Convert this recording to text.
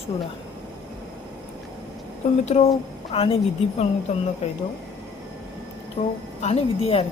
સુરા. તો મિત્રો, આની વિધિ પણ હું તમને કહી દઉં. તો આની વિધિ આ.